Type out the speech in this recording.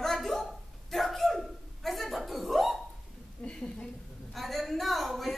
Radu? Dracul! I said, Doctor Who? I didn't know.